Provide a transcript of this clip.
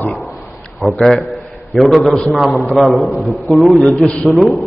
Okay, ఏమిటో తెలుసిన ఆ మంత్రాలు? ఋక్కులు, యజుస్సులు,